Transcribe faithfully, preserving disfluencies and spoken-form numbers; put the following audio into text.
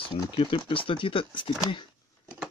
Sunkiai taip pristatyta, stipriai.